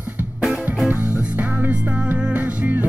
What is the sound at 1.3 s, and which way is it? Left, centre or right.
Music, right.